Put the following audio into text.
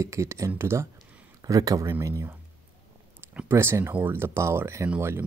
It into the recovery menu. Press and hold the power and volume.